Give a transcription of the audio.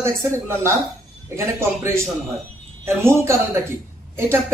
দেখছেন, এগুলো নার্ভ, এখানে কম্প্রেশন হয়। এর মূল কারণটা কি? এটা।